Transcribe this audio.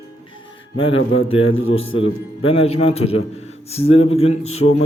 Merhaba değerli dostlarım. Ben Ercüment Hoca. Sizlere bugün soğuma